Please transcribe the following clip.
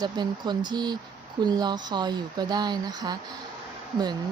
จะเป็นคนที่คุณรอคอยอยู่ก็ได้นะคะ เหมือน